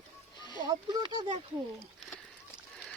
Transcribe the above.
অভ্রটা দেখো।